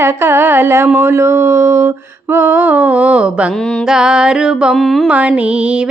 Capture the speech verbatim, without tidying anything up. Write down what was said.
కాలములు. ఓ బంగారు బొమ్మ నీవే.